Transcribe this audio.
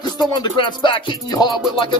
Cause the underground's back, hitting you hard with like a